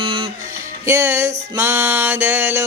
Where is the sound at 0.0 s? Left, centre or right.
Right.